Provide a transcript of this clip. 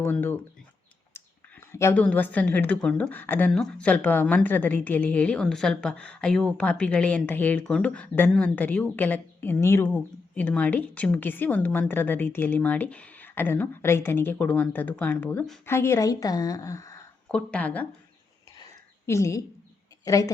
ಒಂದು ಯಾವುದೋ ಒಂದು ವಸ್ತುವನ್ನು ಹಿಡಿದುಕೊಂಡು ಅದನ್ನು ಸ್ವಲ್ಪ ಮಂತ್ರದ ರೀತಿಯಲ್ಲಿ ಹೇಳಿ, ಒಂದು ಸ್ವಲ್ಪ ಅಯ್ಯೋ ಪಾಪಿಗಳೇ ಅಂತ ಹೇಳಿಕೊಂಡು ಧನ್ವಂತರಿಯು ಕೆಲ ನೀರು ಇದು ಮಾಡಿ ಚಿಮುಕಿಸಿ ಒಂದು ಮಂತ್ರದ ರೀತಿಯಲ್ಲಿ ಮಾಡಿ ಅದನ್ನು ರೈತನಿಗೆ ಕೊಡುವಂಥದ್ದು ಕಾಣ್ಬೋದು. ಹಾಗೆ ರೈತ ಕೊಟ್ಟಾಗ ಇಲ್ಲಿ ರೈತ.